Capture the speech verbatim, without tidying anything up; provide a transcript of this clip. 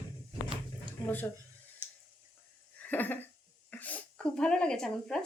বসো। খুব ভালো লাগে চ্যবনপ্রাশ।